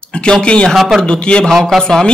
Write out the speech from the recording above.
क्योंकि यहाँ पर द्वितीय भाव का स्वामी।